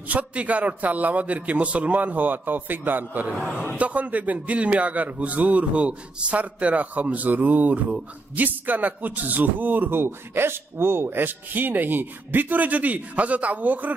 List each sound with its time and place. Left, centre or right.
0.1 s speech: right